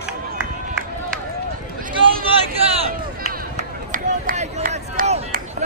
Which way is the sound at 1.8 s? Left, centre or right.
Right.